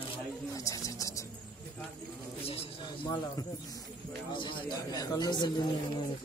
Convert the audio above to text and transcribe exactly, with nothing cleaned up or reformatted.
कर लो जल्दी।